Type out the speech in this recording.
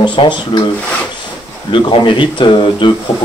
Mon sens, le grand mérite de proposer.